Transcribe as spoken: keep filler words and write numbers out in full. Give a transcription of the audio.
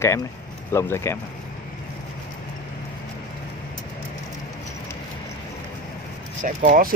Kẽm này, lồng dây kẽm này. Sẽ có.